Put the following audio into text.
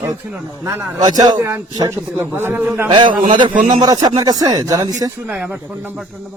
আচ্ছা, 60-70 লাখ বলছে। ওনাদের ফোন নাম্বার আছে আপনার কাছে জানা দিছে? কিছু নাই, আমার phone number tone number.